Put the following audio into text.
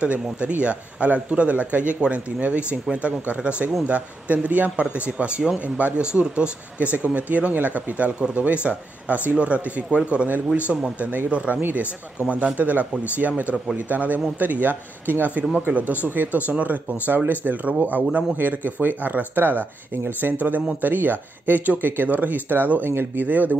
De Montería, a la altura de la calle 49 y 50 con carrera segunda, tendrían participación en varios hurtos que se cometieron en la capital cordobesa. Así lo ratificó el coronel Wilson Montenegro Ramírez, comandante de la Policía Metropolitana de Montería, quien afirmó que los dos sujetos son los responsables del robo a una mujer que fue arrastrada en el centro de Montería, hecho que quedó registrado en el video de